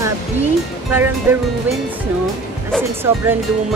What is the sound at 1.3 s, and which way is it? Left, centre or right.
Speech, centre.